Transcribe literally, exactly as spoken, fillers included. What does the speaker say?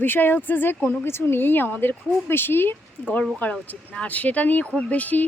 বিষয় হচ্ছে যে কোনো কিছু নিয়েই আমাদের খুব বেশি গর্ব করা উচিত না, আর সেটা নিয়ে খুব বেশি।